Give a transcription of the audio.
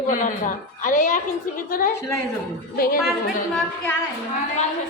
বর্ডারটা। আর এই 1 ইঞ্চি ভিতরে সেলাই যাবো। ভেঙে দেবো। পারফেক্ট মাপ কি আড়াই?